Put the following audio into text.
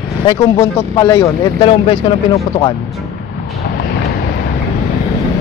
Eh kung buntot pala yun, eh dalawang beses ko nang pinuputukan.